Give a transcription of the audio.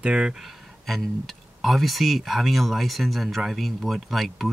There, and obviously having a license and driving would